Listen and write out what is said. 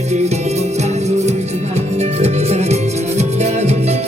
못하고 울지마. 사랑은 아름다운.